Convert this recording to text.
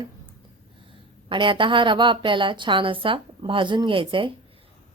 आणि आता हा रवा आपल्याला छान असा भाजून घ्यायचा आहे.